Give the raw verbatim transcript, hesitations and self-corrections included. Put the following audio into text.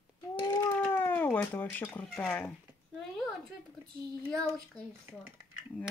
Вау, это вообще крутая. Ну, я что-то потерялась еще.